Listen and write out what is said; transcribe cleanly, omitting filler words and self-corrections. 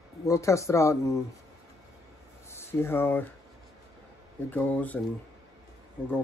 We'll test it out and see how it goes, and we'll go